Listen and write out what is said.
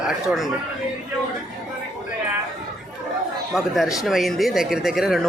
అటు చూడండి, మాకు దర్శనం అయ్యింది. దగ్గర దగ్గర 2